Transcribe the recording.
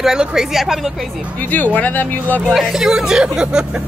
Do I look crazy? I probably look crazy. You do. One of them you look like. You do.